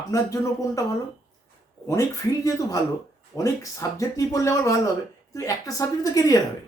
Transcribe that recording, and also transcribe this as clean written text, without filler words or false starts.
আপনার জন্য কোনটা ভালো? অনেক ফিল্ড যেহেতু ভালো, অনেক সাবজেক্ট নিয়ে পড়লে আমার ভালো হবে, কিন্তু একটা সাবজেক্ট তো কেরিয়ার হবে।